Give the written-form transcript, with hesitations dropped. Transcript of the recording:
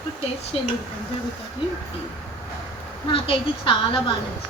Taste చేయలేదు Punjabi curry. నాకైతే చాలా బాగా నచ్చింది.